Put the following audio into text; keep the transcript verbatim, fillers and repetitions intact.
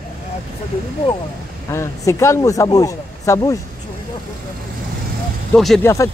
Ah, tu fais de l'humour, là. Hein, c'est calme ou ça bouge? Ça bouge. Donc j'ai bien fait de